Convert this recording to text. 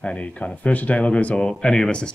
Any kind of furniture dayloggers or any of us as